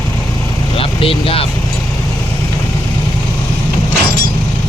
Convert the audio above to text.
รับดินครับ